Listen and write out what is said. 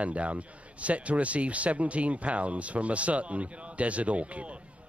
Sandown, set to receive £17 from a certain Desert Orchid.